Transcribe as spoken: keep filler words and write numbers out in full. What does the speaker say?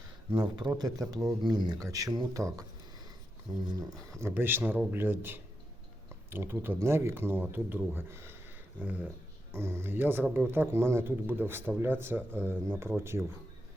Навпроти теплообмінника. Чому так? М, Обично роблять отут одне вікно, а тут друге. Е, м, Я зробив так, у мене тут буде вставлятися е, напротив.